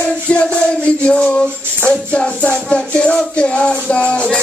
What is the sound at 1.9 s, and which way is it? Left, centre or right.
Music, left.